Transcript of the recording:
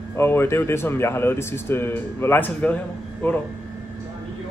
Og det er jo det, som jeg har lavet de sidste. Hvor lang tid har vi været her nu? 8 år?